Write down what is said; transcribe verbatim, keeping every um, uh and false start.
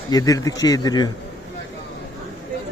Yedirdikçe yediriyor.